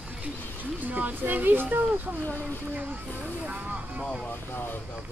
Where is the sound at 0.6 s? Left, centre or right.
Right.